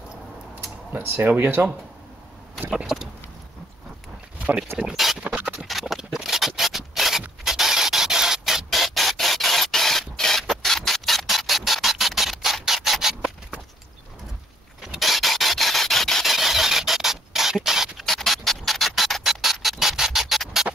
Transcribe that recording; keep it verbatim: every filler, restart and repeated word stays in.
Let's see how we get on.